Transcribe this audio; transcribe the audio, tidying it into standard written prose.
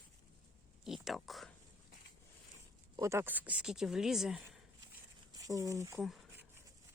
І так. Отак, скільки влізе у лунку.